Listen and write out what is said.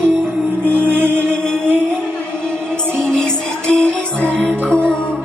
सीने से तेरे सर को।